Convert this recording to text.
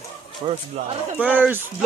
First blood. First.